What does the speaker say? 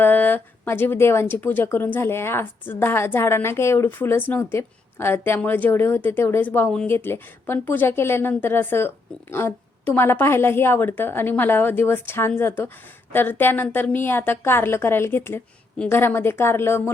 माझी देवांची पूजा करून झाली आहे. आज झाडांना काही एवढे फुलंच नव्हते, त्यामुळे जेवढे होते तेवढेच वाहून घेतले. पण पूजा केल्यानंतर असं तुम्हाला पाहायलाही आवडतं आणि मला दिवस छान जातो. तर त्यानंतर मी आता कारलं करायला घेतले. घरामध्ये कारलं.